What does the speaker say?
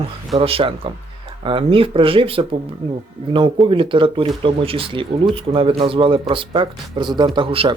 Дорошенком. Міф прижився в науковій літературі, в тому числі. У Луцьку навіть назвали проспект президента Грушевського.